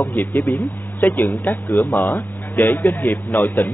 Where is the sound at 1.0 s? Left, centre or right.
Left.